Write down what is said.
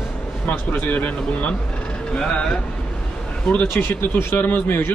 Maxpro serilerinde bulunan. Burada çeşitli tuşlarımız mevcut.